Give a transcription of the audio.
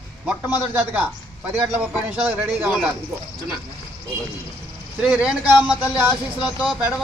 మొట్టమొదటి జతగా 10:30 రెడీగా ఉండాలి. శ్రీ రేణుకామ్మ తల్లి ఆశీస్సులతో పెడవ.